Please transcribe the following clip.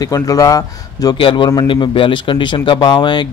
Quintal रहा, जो कि अलवर मंडी में 42 कंडीशन का भाव है।